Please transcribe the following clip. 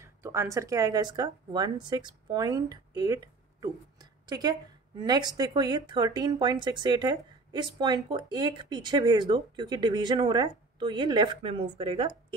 तो आंसर क्या आएगा इसका 16.82। ठीक है, नेक्स्ट देखो ये 13.68 है, इस पॉइंट को एक पीछे भेज दो क्योंकि डिवीजन हो रहा है तो ये लेफ्ट में मूव करेगा।